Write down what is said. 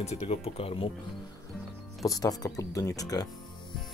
Więcej tego pokarmu. Podstawka pod doniczkę.